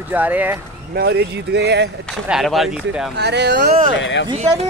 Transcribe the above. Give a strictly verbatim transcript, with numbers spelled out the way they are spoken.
जा रहे हैं, मैं और ये जीत गए हैं अच्छे हर बार जीतते हैं हम। अरे ओ जीता नहीं।